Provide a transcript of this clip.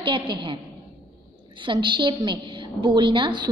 कहते हैं। संक्षेप में बोलना,